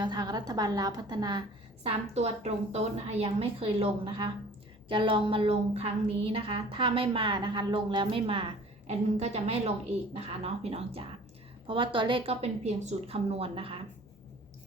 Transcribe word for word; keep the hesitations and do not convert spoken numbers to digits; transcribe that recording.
วทางรัฐบาลลาวพัฒนา สาม ตัวตรงโต๊ะนะคะยังไม่เคยลงนะคะ จะลองมาลงครั้งนี้นะคะ ถ้าไม่มานะคะ ลงแล้วไม่มาแอดมินก็จะไม่ลงอีกนะคะเนาะพี่น้องจ๋าเพราะว่าตัวเลขก็เป็นเพียงสูตรคำนวณนะคะ